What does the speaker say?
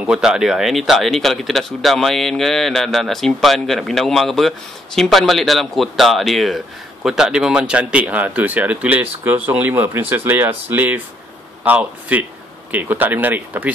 Kotak dia. Yang ni tak. Yang ni kalau kita dah sudah main ke, dah nak simpan ke, nak pindah rumah ke apa, simpan balik dalam kotak dia. Kotak dia memang cantik. Ha, tu saya ada tulis 05 Princess Leia Slave Outfit. Okey, kotak dia menarik. Tapi